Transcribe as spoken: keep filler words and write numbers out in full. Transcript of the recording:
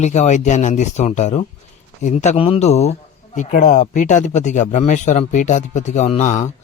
మూలిక వైద్యాన్ని అందిస్తూ ఉంటారు. ఇంతకుముందు ఇక్కడ పీఠాధిపతిగా, బ్రహ్మేశ్వరం పీఠాధిపతిగా ఉన్న.